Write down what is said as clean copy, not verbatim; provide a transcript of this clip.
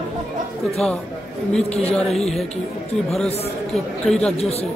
तथा उम्मीद की जा रही है कि उत्तरी भारत के कई राज्यों से।